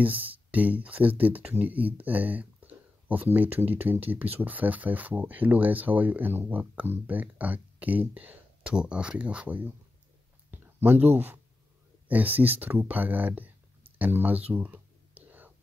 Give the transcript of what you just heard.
This day, Thursday the 28th of May 2020, episode 554. Hello guys, how are you, and welcome back again to Africa for You. Mandlovu sees through Phakade and Mazulu.